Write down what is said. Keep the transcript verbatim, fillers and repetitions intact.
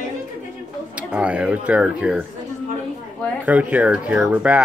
Hi, it's Eric here. What? Coach Eric here. We're back.